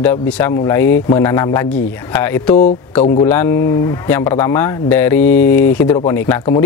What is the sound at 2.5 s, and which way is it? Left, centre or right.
Speech, left.